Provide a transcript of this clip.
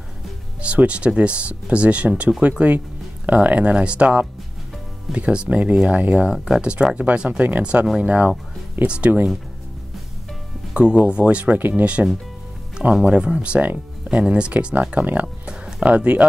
Switch to this position too quickly, and then I stop because maybe I got distracted by something, and suddenly now it's doing Google voice recognition on whatever I'm saying, and in this case not coming out. The